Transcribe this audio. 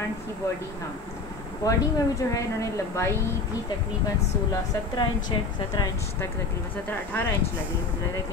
की बॉडी, हाँ बॉडी में भी जो है इन्होंने लंबाई भी तकरीबन 16-17 इंच है, 17 इंच तक तकरीबन 17-18 इंच लग रही है मुझे लग रहा है।